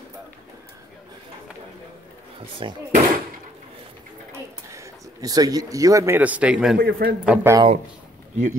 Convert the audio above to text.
Let's see. So you had made a statement about you.